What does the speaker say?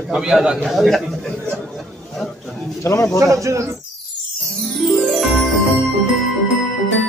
अब याद आ गया। चलो मैं।